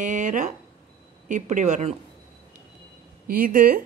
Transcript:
நேராக இப்படி வரணும். இது.